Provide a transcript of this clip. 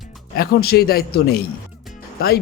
এখন সেই দায়িত্ব নেই। তাই।